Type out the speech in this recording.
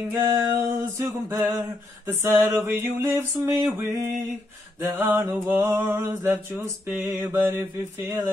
Else to compare. The sight of you leaves me weak. There are no words left to speak, but if you feel